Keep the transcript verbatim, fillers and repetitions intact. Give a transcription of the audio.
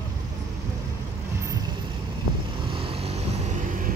(no speech)